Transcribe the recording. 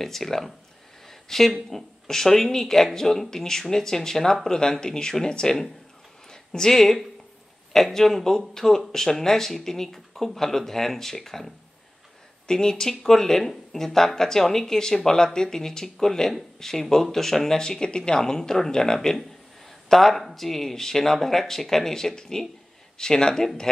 শুনেছিলাম। সে সৈনিক একজন, তিনি শুনেছেন, সেনাপ্রধান তিনি শুনেছেন যে একজন বৌদ্ধ সন্ন্যাসী তিনি খুব ভালো ধ্যান শেখান। তিনি ঠিক করলেন যে তার কাছে অনেকে এসে বলাতে তিনি ঠিক করলেন সেই বৌদ্ধ সন্ন্যাসীকে তিনি আমন্ত্রণ জানাবেন, তার যে সেনা ব্যারাক সেখানে এসে তিনি সেনাদের ধ্যান।